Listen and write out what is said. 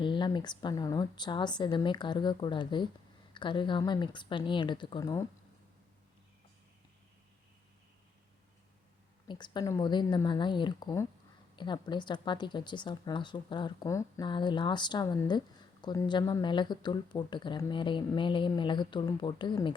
நல்லா மிக்ஸ் பண்ணணும். சாஸ் எதுவுமே கருகக்கூடாது. கருகாமல் மிக்ஸ் பண்ணி எடுத்துக்கணும். மிக்ஸ் பண்ணும்போது இந்த மாதிரி தான் இருக்கும். இதை அப்படியே சப்பாத்திக்கு வச்சு சாப்பிட்லாம், சூப்பராக இருக்கும். நான் அது லாஸ்ட்டாக வந்து கொஞ்சமாக மிளகுத்தூள் போட்டுக்கிறேன். மேலேயே மிளகுத்தூளும் போட்டு மிக்ஸ்.